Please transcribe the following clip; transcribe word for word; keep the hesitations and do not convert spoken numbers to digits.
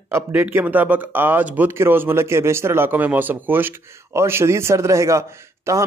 Update के मुताबिक आज बुध के रोज़ मुल्क के बेशतर इलाकों में मौसम खुश्क और शदीद सर्द रहेगा। ताहम।